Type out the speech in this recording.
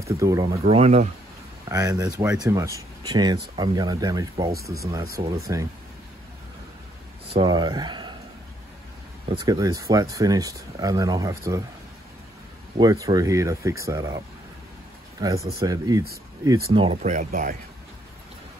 To do it on a grinder, and there's way too much chance I'm going to damage bolsters and that sort of thing. So let's get these flats finished, and then I'll have to work through here to fix that up. As I said, it's not a proud day.